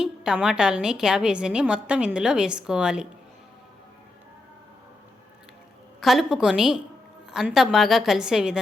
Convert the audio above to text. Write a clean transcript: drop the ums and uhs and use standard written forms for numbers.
టమాటాలని, క్యాబేజీని మొత్తం ఇందులో వేసుకోవాలి. కలుపుకొని అంతా బాగా కలిసే విధంగా.